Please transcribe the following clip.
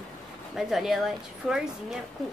Mas olha, ela é de florzinha com...